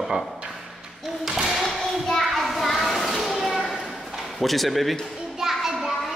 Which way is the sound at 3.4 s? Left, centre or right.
Centre.